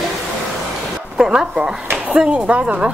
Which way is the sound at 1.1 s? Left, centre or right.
Centre.